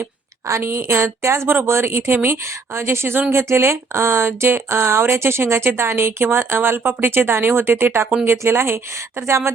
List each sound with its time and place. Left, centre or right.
0.4 s speech: right